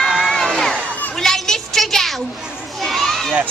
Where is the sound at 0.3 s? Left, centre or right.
Centre.